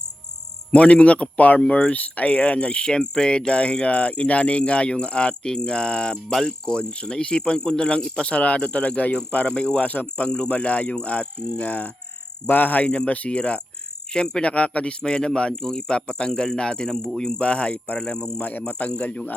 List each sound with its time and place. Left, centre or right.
0.7 s speech: centre
9.5 s speech: centre
10.2 s speech: centre
17.4 s speech: centre